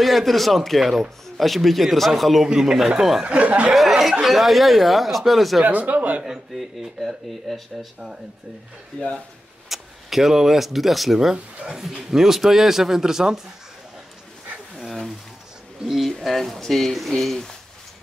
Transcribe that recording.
Je interessant, kerel. Als je een beetje interessant gaat lopen doen met mij. Kom maar. Ja. Spel eens even. Ja, spel maar even. Interessant. Ja. Kerel doet echt slim, hè? Niels, spel jij eens even interessant? Inte.